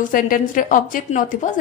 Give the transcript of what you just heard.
ସେଣ୍ଟେନ୍ସରେ object ନଥିବ।